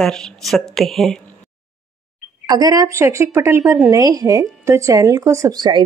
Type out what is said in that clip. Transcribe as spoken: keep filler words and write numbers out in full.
कर सकते हैं। अगर आप शैक्षिक पटल पर नए हैं तो चैनल को सब्सक्राइब।